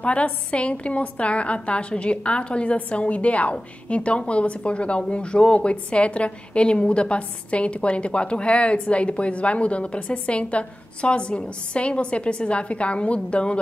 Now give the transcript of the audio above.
Para sempre mostrar a taxa de atualização ideal. Então, quando você for jogar algum jogo, etc., ele muda para 144 Hz, aí depois vai mudando para 60, sozinho, sem você precisar ficar mudando.